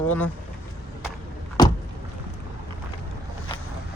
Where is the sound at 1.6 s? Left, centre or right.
Centre.